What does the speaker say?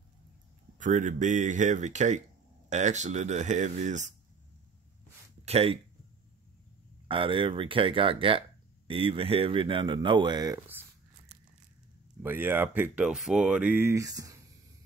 Pretty big, heavy cake. Actually, the heaviest cake out of every cake I got. Even heavier than the Noabs. But yeah, I picked up 4 of these.